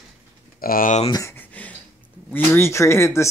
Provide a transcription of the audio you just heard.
We recreated the